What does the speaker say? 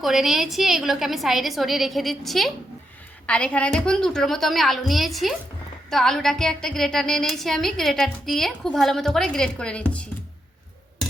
করে নিয়েছি, এগুলোকে আমি সাইডে সরিয়ে রেখে দিচ্ছি। আর এখানে দেখুন দুটোর মতো আমি আলু নিয়েছি। তো আলুটাকে একটা গ্রেটার নিয়ে নিয়েছি আমি, গ্রেটার দিয়ে খুব ভালো মতো করে গ্রেট করে নিচ্ছি।